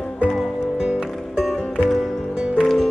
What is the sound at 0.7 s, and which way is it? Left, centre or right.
Music, right.